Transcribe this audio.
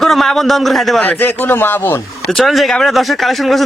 কোনো মা বোন দহন করে খাইতে পারবে। যে কোনো মা বোন। তো চলেন যে গাভীটা দর্শক কালেকশন করেছেন।